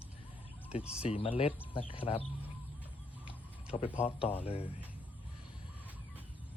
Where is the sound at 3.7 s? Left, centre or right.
Centre.